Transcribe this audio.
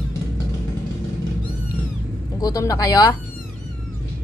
Gutom na kayo?